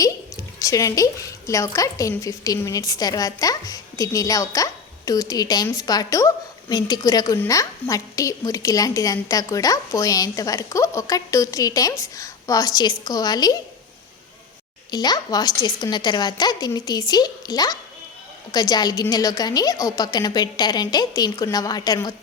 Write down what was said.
చూడండి, ఇలా ఒక 10-15 మినిట్స్ తర్వాత దీన్ని ఇలా ఒక 2-3 టైమ్స్ పాటు మెంతికూరకున్న మట్టి మురికి లాంటిదంతా కూడా పోయేంత వరకు ఒక 2-3 టైమ్స్ వాష్ చేసుకోవాలి. ఇలా వాష్ చేసుకున్న తర్వాత దీన్ని తీసి ఇలా ఒక జాలి గిన్నెలో కానీ ఓ పక్కన పెట్టారంటే దీనికి ఉన్న వాటర్ మొత్తం.